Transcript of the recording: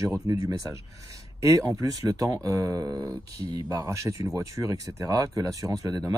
J'ai retenu du message. Et en plus, le temps qui rachète une voiture, etc., que l'assurance le dédommage.